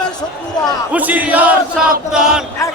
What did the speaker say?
শত্রুরা হুঁশিয়ার সাবধান।